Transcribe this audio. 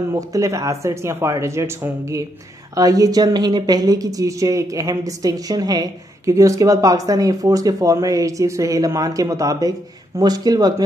मुख्तलिफ एसेट्स या fighter jets होंगे। ये चंद महीने पहले की चीज़ है, एक अहम डिस्टिंक्शन है, क्योंकि उसके बाद पाकिस्तान एयरफोर्स के farmer air chief Suhail अमान के मुताबिक मुश्किल वक्त में।